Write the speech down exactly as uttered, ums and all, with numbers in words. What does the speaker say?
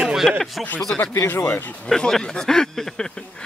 Что ты так переживаешь?